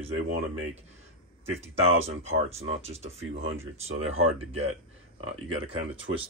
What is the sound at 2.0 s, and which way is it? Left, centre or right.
Speech, right.